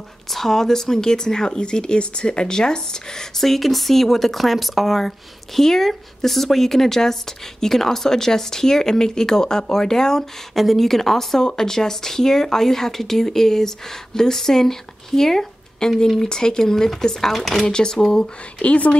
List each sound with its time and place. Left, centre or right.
0.3 s speech: centre
10.5 s speech: centre
17.6 s speech: centre
18.2 s speech: left